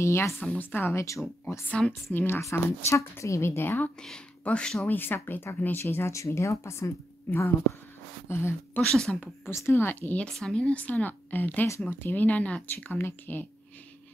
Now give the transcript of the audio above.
Ja sam ustala već u 8, snimila sam vam čak 3 videa, pošto ovaj sad petak neće izaći video, pa sam malo, pošto sam popustila jer sam jednostavno desmotivirana, čekam neke.